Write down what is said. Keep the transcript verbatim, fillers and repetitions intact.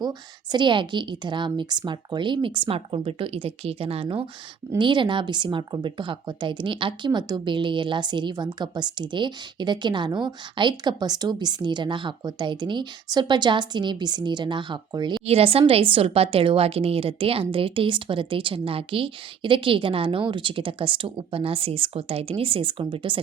ಸರಿಯಾಗಿ ಈ ಥರ ಮಿಕ್ಸ್ ಮಾಡ್ಕೊಳ್ಳಿ. ಮಿಕ್ಸ್ ಮಾಡ್ಕೊಂಡ್ಬಿಟ್ಟು ಇದಕ್ಕೆ ಈಗ ನಾನು ನೀರನ್ನು ಬಿಸಿ ಮಾಡ್ಕೊಂಡ್ಬಿಟ್ಟು ಹಾಕ್ಕೋತಾ ಇದ್ದೀನಿ. ಅಕ್ಕಿ ಮತ್ತು ಬೇಳೆ ಎಲ್ಲ ಸೇರಿ ಒಂದು ಕಪ್ಪಷ್ಟಿದೆ. ಇದಕ್ಕೆ ನಾನು ಐದು ಕಪ್ಪಷ್ಟು ಬಿಸಿ ನೀರನ್ನು ಹಾಕ್ಕೋತಾ ಇದ್ದೀನಿ. ಸ್ವಲ್ಪ ಜಾಸ್ತಿನೇ ಬಿಸಿ ನೀರನ್ನು ಹಾಕ್ಕೊಳ್ಳಿ. ಈ ರಸಮ್ ರೈಸ್ ಸ್ವಲ್ಪ ತೆಳುವಾಗಿಯೇ ಇರುತ್ತೆ, ಅಂದರೆ ಟೇಸ್ಟ್ ಬರುತ್ತೆ ಚೆನ್ನಾಗಿ. ಇದಕ್ಕೆ ಈಗ ನಾನು ರುಚಿಗೆ ತಕ್ಕಷ್ಟು ಉಪ್ಪನ್ನು ಸೇರಿಸ್ಕೊತಾ ಇದ್ದೀನಿ. ಸೇರಿಸ್ಕೊಂಡ್ಬಿಟ್ಟು ಸರಿ.